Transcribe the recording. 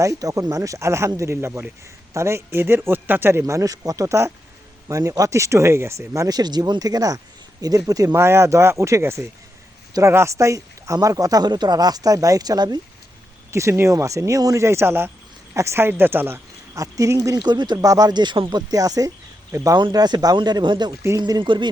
তখন মানুষ আলহামদুলিল্লাহ বলে। তাহলে এদের অত্যাচারে মানুষ কতটা মানে অতিষ্ঠ হয়ে গেছে, মানুষের জীবন থেকে না এদের প্রতি মায়া দয়া উঠে গেছে। তোরা রাস্তায়, আমার কথা হলো তোরা রাস্তায় বাইক চালাবি, কিছু নিয়ম আছে, নিয়ম অনুযায়ী চালা, এক সাইড দিয়ে চালা। আর তিরিং বিরিং করবি, তোর বাবার যে সম্পত্তি আছে ওই বাউন্ডারি আছে, বাউন্ডারির মধ্যে তিরিং বিরিং করবি।